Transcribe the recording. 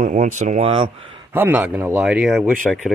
Once in a while. I'm not gonna lie to you, I wish I could.